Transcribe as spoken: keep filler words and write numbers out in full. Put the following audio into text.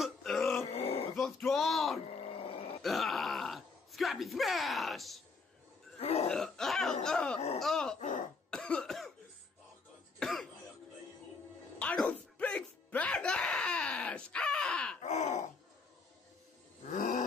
Uh, so strong! Ah! Scrappy Smash! Uh, uh, uh, uh. I don't speak Spanish! Ah!